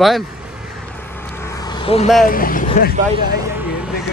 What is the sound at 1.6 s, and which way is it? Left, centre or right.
Vehicle, centre.